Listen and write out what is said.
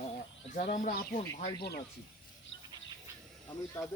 যারা আমরা আপন ভাই বোন আছি, আমি তাদের।